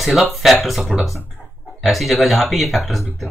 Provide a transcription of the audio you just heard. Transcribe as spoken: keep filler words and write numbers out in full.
Sale of factors of production, ऐसी जगह जहां पे ये फैक्टर्स बिकते हैं।